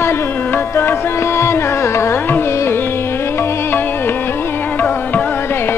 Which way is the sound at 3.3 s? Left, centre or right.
Left.